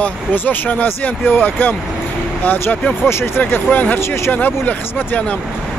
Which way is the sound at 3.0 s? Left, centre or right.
Left.